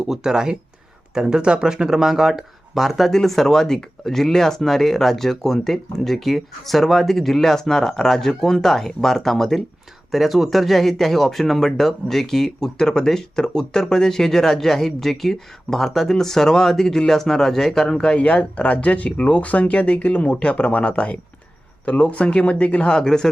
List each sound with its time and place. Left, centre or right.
0.1 s speech: centre
3.1 s speech: centre; by 22.9 s left
22.9 s speech: centre